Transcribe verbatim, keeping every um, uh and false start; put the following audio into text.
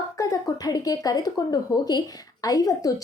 ಪಕ್ಕದ ಕೊಠಡಿಗೆ ಕರೆದುಕೊಂಡು ಹೋಗಿ ಐವತ್ತು.